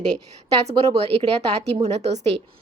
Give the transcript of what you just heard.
त्याचबरोबर इकडे आता ती म्हणत असते.